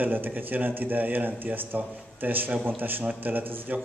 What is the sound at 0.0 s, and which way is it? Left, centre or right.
A man's voice, right.